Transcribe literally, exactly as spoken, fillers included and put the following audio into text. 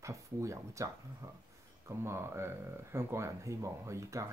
匹夫有責嚇。咁啊誒，香港人希望佢而家。